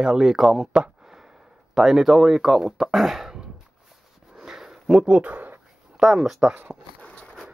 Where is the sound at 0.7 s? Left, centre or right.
Centre.